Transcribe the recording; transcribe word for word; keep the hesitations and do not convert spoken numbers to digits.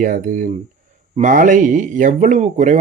முடியாது. மாலை எவ்வளவு குறைவான.